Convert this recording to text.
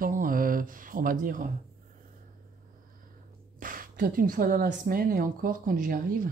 Temps, on va dire, peut-être une fois dans la semaine et encore quand j'y arrive.